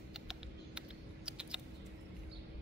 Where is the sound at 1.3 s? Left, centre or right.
Centre.